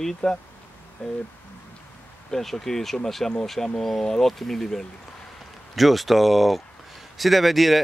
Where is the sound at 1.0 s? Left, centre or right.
Left.